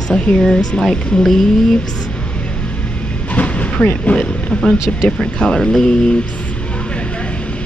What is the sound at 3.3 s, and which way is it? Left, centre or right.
Train, left.